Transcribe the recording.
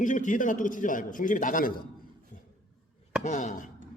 중심을 뒤에다 놔두고 치지 말고 중심이 나가면서. 하나.